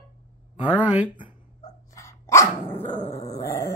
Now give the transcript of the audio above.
All right.